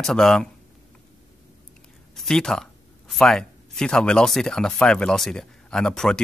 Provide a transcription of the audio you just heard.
The theta, phi, theta velocity and phi velocity, and produce.